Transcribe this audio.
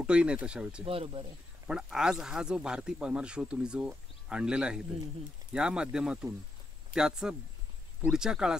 फोटोही नाही तशा वेळचे. बरोबर आहे. पण आज हा जो भारती परमार शो तुम्ही जो आणलेला आहे इथे, या माध्यमातून त्याचं पुढच्या काळात.